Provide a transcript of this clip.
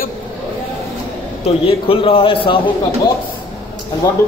तो ये खुल रहा है साहो का box. And what do